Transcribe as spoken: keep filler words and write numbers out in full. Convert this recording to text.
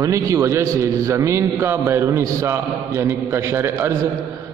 होने की वजह से ज़मीन का बैरूनी हिस्सा यानी कशर अर्ज़।